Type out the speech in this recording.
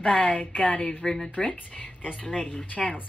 By Connie Freeman Prince. That's the lady who channels.